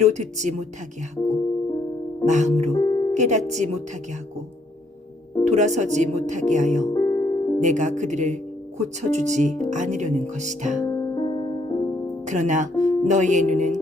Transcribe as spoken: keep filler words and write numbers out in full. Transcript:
듣지 못하게 하고 마음으로 깨닫지 못하게 하고 돌아서지 못하게 하여 내가 그들을 고쳐주지 않으려는 것이다. 그러나 너희의 눈은